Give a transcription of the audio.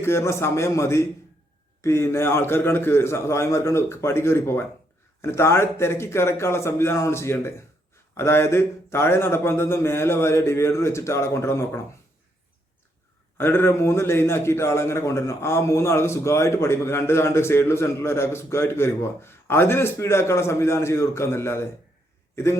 കയറുന്ന സമയം മതി പിന്നെ ആൾക്കാർക്കാണ് സ്വാമിമാർക്കാണ് പടി കയറി പോകാൻ. അതിന് താഴെ തിരക്കി കയറക്കാനുള്ള സംവിധാനമാണ് ചെയ്യേണ്ടത്. അതായത് താഴെ നടപ്പന്തന്ന് മേലെ വരെ ഡിവൈഡർ വെച്ചിട്ട് ആളെ കൊണ്ടുവരാൻ നോക്കണം. എന്നിട്ട് 3 ലൈനാക്കിയിട്ട് ആളെങ്ങനെ കൊണ്ടുവരണം. ആ മൂന്നാൾക്ക് സുഖമായിട്ട് പടി, രണ്ട് രണ്ട് സൈഡിലും സെൻട്രലും ഒരാൾക്ക് സുഖമായിട്ട് കയറി പോവാം. അതിന് സ്പീഡാക്കാനുള്ള സംവിധാനം ചെയ്ത് കൊടുക്കുക എന്നല്ലാതെ ഇത്.